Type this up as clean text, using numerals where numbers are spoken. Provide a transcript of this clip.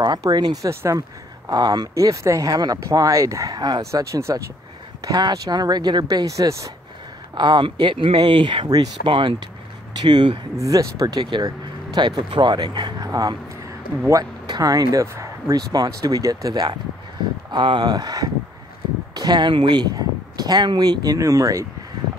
Operating system. If they haven't applied such and such patch on a regular basis, it may respond to this particular type of prodding. What kind of response do we get to that? Can we enumerate?